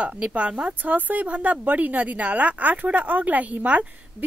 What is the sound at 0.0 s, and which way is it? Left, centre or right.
Speech, right.